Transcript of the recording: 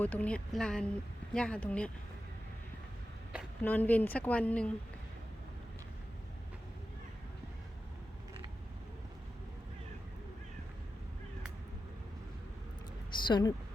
ตรงเนี้ยลานหญ้าตรงเนี้ย นอนเวนสักวันหนึ่ง สวน